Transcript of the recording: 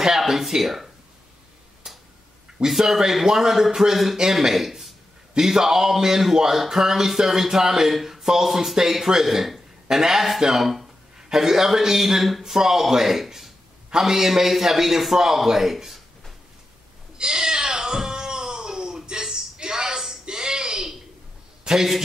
Happens here. We surveyed 100 prison inmates. These are all men who are currently serving time in Folsom State Prison, and asked them, have you ever eaten frog legs? How many inmates have eaten frog legs? Ew, disgusting. Tastes